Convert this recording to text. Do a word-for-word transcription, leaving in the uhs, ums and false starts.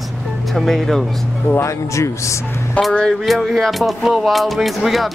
Tomatoes, lime juice. All right, we out here at Buffalo Wild Wings. We got